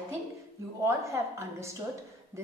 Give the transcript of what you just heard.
I think you all have understood.